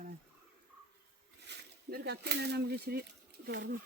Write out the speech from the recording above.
ഒരു കത്തി നമുക്ക് ഇച്ചിരി തുറന്ന്.